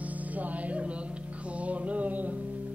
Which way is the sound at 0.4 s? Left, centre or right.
Right.